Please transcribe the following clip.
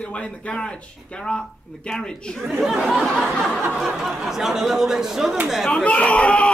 Away in the garage. In the garage. Sound a little bit southern there for a second.